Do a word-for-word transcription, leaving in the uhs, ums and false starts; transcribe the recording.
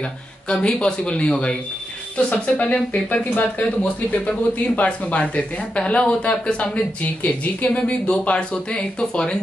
कभी पॉसिबल नहीं होगा ये। तो सबसे पहले हम पेपर की बात करें तो मोस्टली पेपर को वो तीन पार्ट्स में बांट देते हैं। पहला होता है आपके सामने जीके। जीके में भी दो पार्ट्स होते हैं, एक तो फॉरेन।